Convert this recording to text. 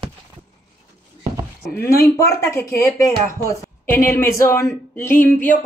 No importa que quede pegajosa. En el mesón limpio.